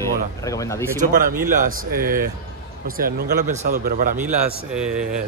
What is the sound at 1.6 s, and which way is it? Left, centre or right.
A man's voice, right.